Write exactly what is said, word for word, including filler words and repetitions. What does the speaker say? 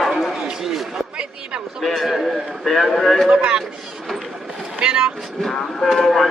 ไปตีแบบสมัย บ่ผ่าน แม่เนาะ